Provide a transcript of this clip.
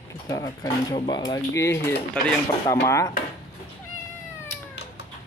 Kita akan coba lagi. Tadi yang pertama.